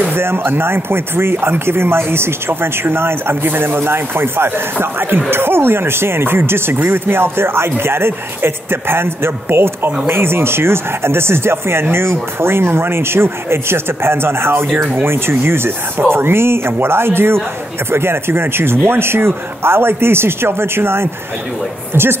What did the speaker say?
Them a 9.3. I'm giving my ASICS Gel Venture 9s, I'm giving them a 9.5. Now, I can totally understand if you disagree with me out there. I get it. It depends. They're both amazing shoes, and this is definitely a new premium running shoe. It just depends on how you're going to use it. But for me and what I do, if you're going to choose one shoe, I like the ASICS Gel Venture 9. Just